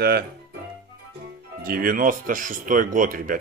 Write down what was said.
96-й год, ребят.